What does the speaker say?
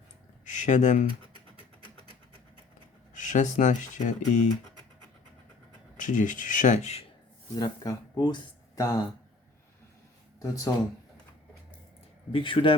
7, 16 i 36. Zdrapka pusta. To co? Big 7.